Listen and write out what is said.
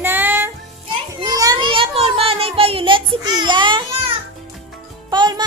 Na. Mia, Mia, Paul Manay Violet, si Pia. Paul.